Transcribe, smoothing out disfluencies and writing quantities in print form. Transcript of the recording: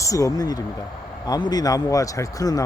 수가 없는 일입니다. 아무리 나무가 잘 크는 나무.